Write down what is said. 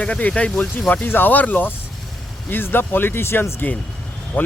জায়গাতে এটাই বলছি, what is our loss is the politicians gain.